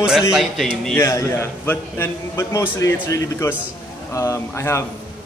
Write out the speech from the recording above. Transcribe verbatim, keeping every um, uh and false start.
Parehas tayong Chinese. Yeah, yeah. But and but mostly it's really because um, I have.